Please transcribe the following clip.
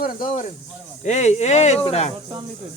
এই এই বেটা।